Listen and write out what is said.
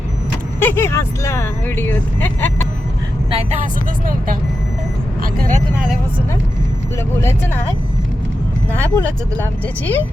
हसला व्हिडिओ, नाही तर हसतच नव्हता. घरातून आल्यापासून ना तुला बोलायचं नाही, नाही बोलायचं तुला आमच्याशी.